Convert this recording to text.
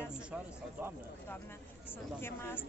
Domnișoară sau doamnă? Doamnă, sunt chemați.